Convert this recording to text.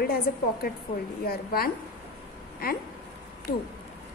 As a pocket fold here, 1 and 2.